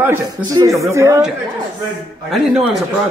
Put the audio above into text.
Project. This is like a real project. I didn't know I was a project.